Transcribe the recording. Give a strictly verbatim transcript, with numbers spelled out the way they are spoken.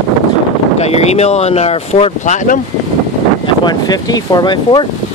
Got your email on our Ford Platinum F one fifty four by four.